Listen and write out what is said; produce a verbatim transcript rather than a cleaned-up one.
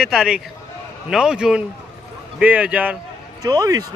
તારીખ નવ જૂન બે હજાર ચોવીસ.